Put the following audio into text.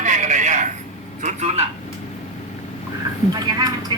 เลขอะไรย่า 00ล่ะ มันจะให้มันเป็น